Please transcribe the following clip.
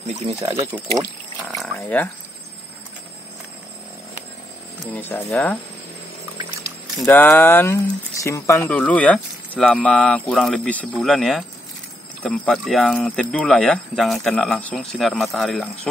Begini saja cukup. Nah ya, ini saja. Dan simpan dulu ya selama kurang lebih sebulan ya, di tempat yang teduh lah ya, jangan kena langsung sinar matahari langsung.